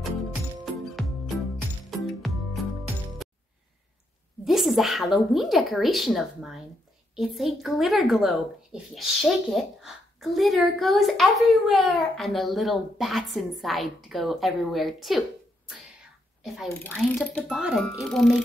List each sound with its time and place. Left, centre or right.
0.9 s music: centre
4.5 s a woman's voice: centre
16.8 s a woman's voice: centre